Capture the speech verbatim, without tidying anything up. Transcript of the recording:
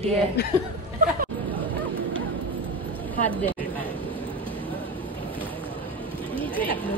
हाथ दे। नीचे रख।